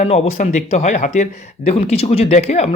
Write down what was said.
অবস্থান দেখতে হয় হাতের। দেখুন কিছু কিছু দেখে।